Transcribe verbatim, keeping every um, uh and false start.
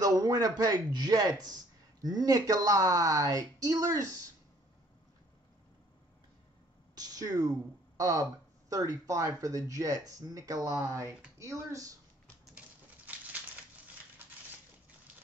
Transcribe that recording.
The Winnipeg Jets, Nikolaj Ehlers. Two of thirty-five for the Jets, Nikolaj Ehlers.